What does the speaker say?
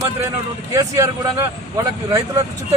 ముఖ్యమంత్రి అయినటువంటి కేసీఆర్ కూడా వాళ్ళకి రైతులకు చిత్త.